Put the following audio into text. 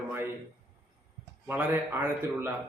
വളരെ ആഴത്തിലുള്ള.